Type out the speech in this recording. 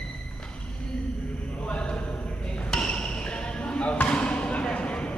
Out.